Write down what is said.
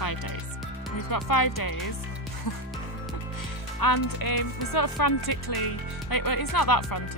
5 days. We've got 5 days. And we're sort of frantically, like, well, it's not that frantic.